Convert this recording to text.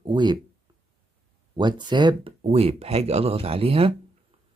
ويب، واتساب ويب، هاجي اضغط عليها.